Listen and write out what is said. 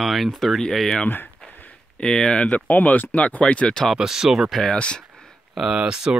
9:30 a.m. and almost not quite to the top of Silver Pass. Silver